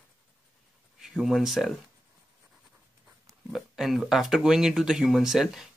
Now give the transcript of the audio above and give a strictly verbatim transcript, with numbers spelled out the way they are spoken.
Human cell. And after going into the human cell,